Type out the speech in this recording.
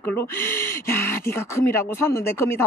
댓글로 야, 네가 금이라고 샀는데 금이 다.